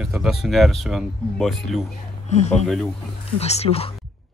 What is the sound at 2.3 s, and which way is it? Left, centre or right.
Speech, left.